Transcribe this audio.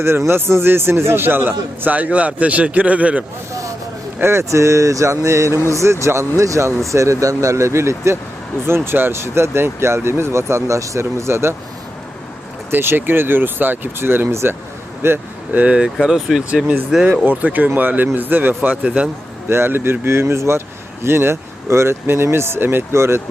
Ederim. Nasılsınız, iyisiniz inşallah. Saygılar, teşekkür ederim. Evet, canlı yayınımızı canlı canlı seyredenlerle birlikte Uzun Çarşı'da denk geldiğimiz vatandaşlarımıza da teşekkür ediyoruz, takipçilerimize. Ve Karasu ilçemizde, Ortaköy mahallemizde vefat eden değerli bir büyüğümüz var. Yine öğretmenimiz, emekli öğretmen.